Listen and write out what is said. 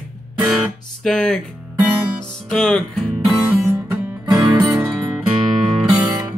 Stank. Stunk.